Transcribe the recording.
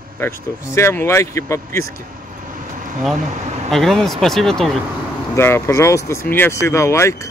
Так что всем лайки, подписки. Ладно. Огромное спасибо тоже. Да, пожалуйста, с меня всегда лайк.